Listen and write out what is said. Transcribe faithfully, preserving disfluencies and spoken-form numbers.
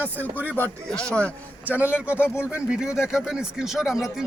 Sell করি, but চ্যানেলের কথা বলবেন, ভিডিও দেখাবেন, স্ক্রিনশট, আমরা তিন।